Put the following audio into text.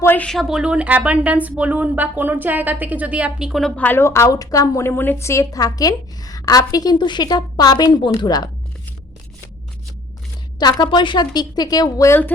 পয়সা বলুন, অ্যাবান্ডান্স বলুন, বা কোনো জায়গা থেকে যদি আপনি কোনো ভালো আউটকাম মনে মনে চেয়ে থাকেন, আপনি কিন্তু সেটা পাবেন বন্ধুরা। টাকা পয়সার দিক থেকে, ওয়েলথ।